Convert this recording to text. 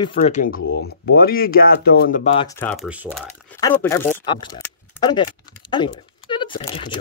Freaking cool. What do you got though in the box topper slot? I don't think.